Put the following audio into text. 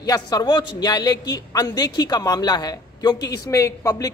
या सर्वोच्च न्यायालय की अनदेखी का मामला है, क्योंकि इसमें एक पब्लिक।